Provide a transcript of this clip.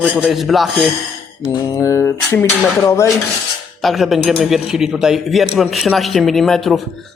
Tutaj z blachy 3 mm. Także będziemy wiercili tutaj wiertłem 13 mm.